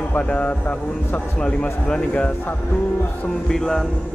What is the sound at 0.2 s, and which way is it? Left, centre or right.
Speech, left.